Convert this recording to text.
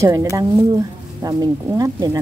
Trời nó đang mưa và mình cũng ngắt để làm.